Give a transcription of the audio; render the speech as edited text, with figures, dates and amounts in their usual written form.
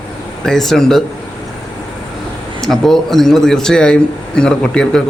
Taste ഉണ്ട്. അപ്പോൾ നിങ്ങൾ തീർച്ചയായും നിങ്ങളുടെ കുട്ടികൾക്കൊക്കെ.